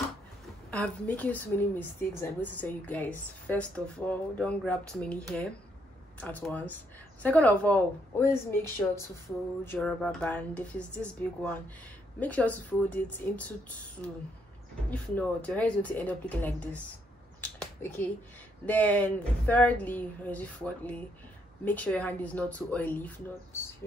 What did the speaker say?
I've making so many mistakes. I'm going to tell you guys. First of all, don't grab too many hair at once. Second of all, always make sure to fold your rubber band. If it's this big one, make sure to fold it into two. If not, your hair is going to end up looking like this. Okay. Then thirdly, or is it fourthly, make sure your hand is not too oily. If not,